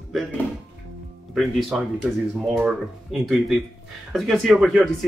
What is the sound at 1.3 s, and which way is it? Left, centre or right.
Speech, centre.